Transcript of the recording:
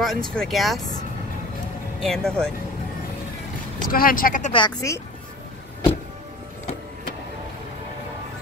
Buttons for the gas and the hood. Let's go ahead and check out the back seat.